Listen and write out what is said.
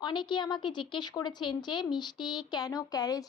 অনেকেই আমাকে জিজ্ঞেস করেছেন যে মিষ্টি কেন ক্যারেজ।